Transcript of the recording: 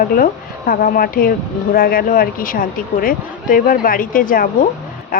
লাগলো, ফাঁকা মাঠে ঘোরা গেল আর কি শান্তি করে। তো এবার বাড়িতে যাব।